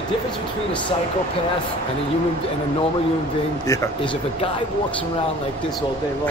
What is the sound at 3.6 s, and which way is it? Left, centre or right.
Speech, centre.